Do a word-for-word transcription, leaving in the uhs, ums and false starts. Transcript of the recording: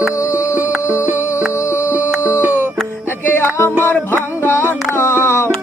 একে আমার ভাঙ্গা নাও।